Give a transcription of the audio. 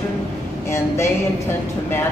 And they intend to match.